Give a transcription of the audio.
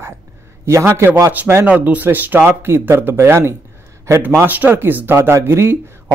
है। यहाँ के वॉचमैन और दूसरे स्टाफ की दर्द बयानी, हेडमास्टर की इस दादागिरी।